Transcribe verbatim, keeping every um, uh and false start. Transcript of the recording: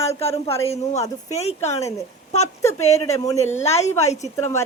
ആൾക്കാരും പറയുന്നു അത് ഫേക്ക് ആണെന്ന്. പത്ത് പേരുടെ മുന്നിൽ ലൈവായി ചിത്രം.